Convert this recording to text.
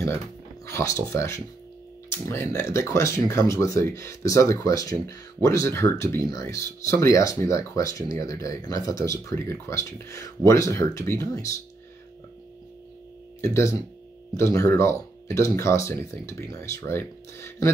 In a hostile fashion. And that question comes with this other question: what does it hurt to be nice? Somebody asked me that question the other day, and I thought that was a pretty good question. What does it hurt to be nice? It doesn't hurt at all. It doesn't cost anything to be nice, right? And